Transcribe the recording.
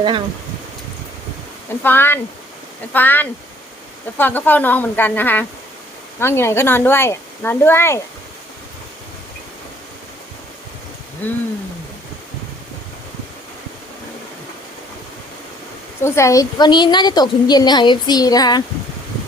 นะคะ เป็นฟานเป็นฟาน แต่ฟานก็เฝ้าน้องเหมือนกันนะคะ น้องอยู่ไหนก็นอนด้วย นอนด้วย สงสัยวันนี้น่าจะตกถึงเย็นเลยค่ะ FC นะคะ